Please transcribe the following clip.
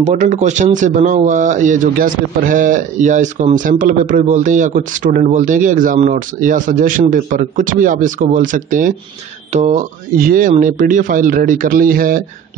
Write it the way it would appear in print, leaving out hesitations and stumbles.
Important question से बना हुआ ये जो गैस पेपर है, या इसको हम सैम्पल पेपर भी बोलते हैं, या कुछ स्टूडेंट बोलते हैं कि एग्जाम नोट्स या सजेशन पेपर, कुछ भी आप इसको बोल सकते हैं। तो ये हमने PDF file ready कर ली है।